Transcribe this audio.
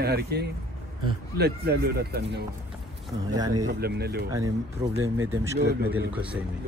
ܗܪܟܐ. ܠܐ، ܠܐ، ܠܐ، ܠܬܠܢ ܝܥܢܝ problem ܠܐ. ܝܥܢܝ problem ܡܕܐ، مشكلة ܡܕܐ ܠܐ ܟܘܣܝܡܝ.